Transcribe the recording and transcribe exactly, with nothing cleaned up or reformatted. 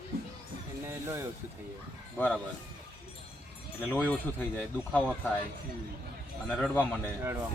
એને લોહી ઓછું થઈ જાય. બરાબર, એટલે લોહી ઓછું થઈ જાય, દુખાવો થાય અને રડવા માંડે. રડવા.